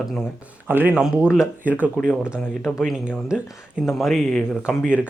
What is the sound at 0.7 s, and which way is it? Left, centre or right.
Speech, right.